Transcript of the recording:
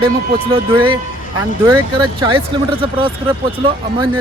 मग पोचलो धुळे आणि धुळे करत 40 किलोमीटरचा प्रवास करत पोचलो अमळनेर.